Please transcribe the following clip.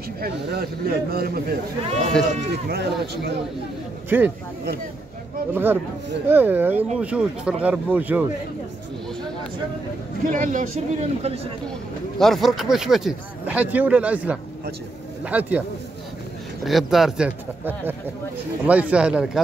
راك البلاد ما فيهاش. معايا ولا غتمشي معايا؟ فين؟ الغرب. إيه هذا موجود في الغرب، موجود. غير فرق باش ماتي الحاتيه ولا العزلة؟ الحاتيه. الحاتيه غدار تاتا. الله يسهل لك.